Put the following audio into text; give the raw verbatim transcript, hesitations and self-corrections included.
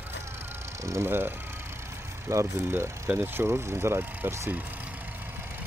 إنما الأرض اللي كانت شرز انزرعت برسيم.